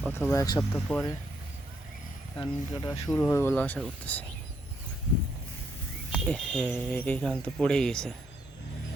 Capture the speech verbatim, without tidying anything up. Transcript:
অথবা এক সপ্তাহ পরে ধান কাটা শুরু হবে বলে আশা করতেছি। এ হে, এখান তো পড়ে গেছে।